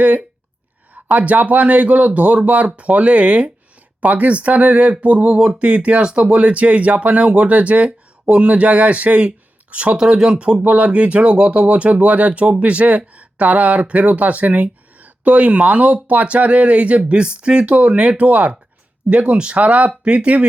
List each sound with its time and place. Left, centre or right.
1.2 s speech: right
10.6 s speech: right